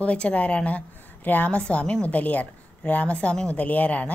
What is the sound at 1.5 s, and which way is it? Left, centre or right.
A woman's voice, left.